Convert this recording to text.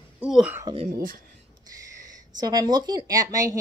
Ooh, let me move. So if I'm looking at my